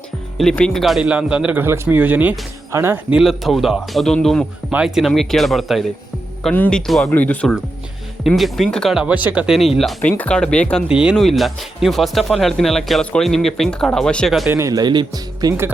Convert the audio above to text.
ಇಲ್ಲಿ pink card ಇಲ್ಲ ಅಂತಂದರೆ ಗೃಹಲಕ್ಷ್ಮಿ ಯೋಜನೆ ಹಣ ನಿಲ್ಲುತ್ತೆ ಹೌದಾ? ಅದೊಂದು ಮಾಹಿತಿ ನಮಗೆ ಕೇಳಿ ಬರ್ತಾ ಇದೆ. ಖಂಡಿತವಾಗ್ಲೂ ಇದು ಸುಳ್ಳು. ನಿಮಗೆ ಪಿಂಕ್ ಕಾರ್ಡ್ ಅವಶ್ಯಕತೆಯೇ ಇಲ್ಲ. ಪಿಂಕ್ ಕಾರ್ಡ್ ಬೇಕಂತ ಏನೂ ಇಲ್ಲ. ನೀವು first of all ಹೇಳ್ತೀನಲ್ಲ, ಕೇಳಿಸ್ಕೊಳ್ಳಿ, ನಿಮಗೆ ಪಿಂಕ್ ಕಾರ್ಡ್ ಅವಶ್ಯಕತೆಯೇ ಇಲ್ಲ. ಇಲ್ಲಿ ಪಿಂಕ್.